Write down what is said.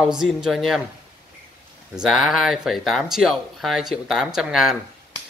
Zin cho anh em. Giá 2,8 triệu, 2 triệu 800 ngàn.